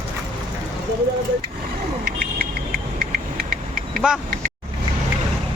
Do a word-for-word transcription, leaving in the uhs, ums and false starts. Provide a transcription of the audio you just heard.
বাহ।